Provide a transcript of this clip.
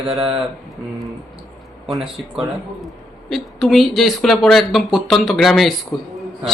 দ্বারা ওনারশিপ করা। এই তুমি যে স্কুলে পড়ো একদম প্রত্যন্ত গ্রামে স্কুল।